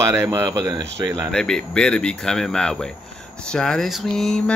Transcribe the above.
That motherfucker in a straight line. That bitch better be coming my way. Shawty swing.